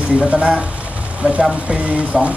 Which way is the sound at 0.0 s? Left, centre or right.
Right.